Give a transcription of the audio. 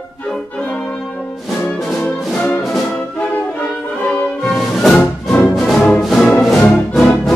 (no speech)